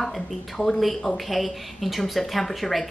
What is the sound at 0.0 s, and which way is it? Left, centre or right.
A woman's voice, centre.